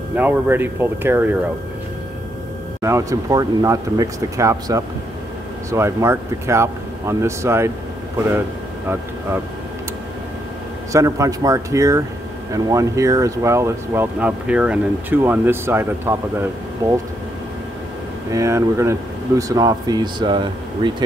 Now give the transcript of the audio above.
Now we're ready to pull the carrier out. Now it's important not to mix the caps up. So I've marked the cap on this side, put a center punch mark here and one here as well up here, and then two on this side on top of the bolt. And we're going to loosen off these retainers.